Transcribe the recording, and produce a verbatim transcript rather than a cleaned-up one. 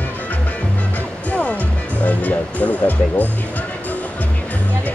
No. Ay, mira, usted nunca pegó.